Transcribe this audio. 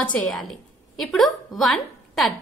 చేయాలి. ఇప్పుడు 1 30.